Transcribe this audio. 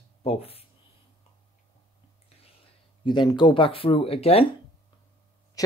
both. You then go back through again, check.